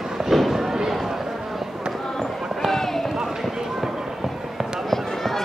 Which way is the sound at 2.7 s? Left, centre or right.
Centre.